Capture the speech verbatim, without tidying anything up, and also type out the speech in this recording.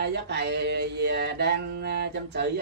Giấc này đang tâm sự với.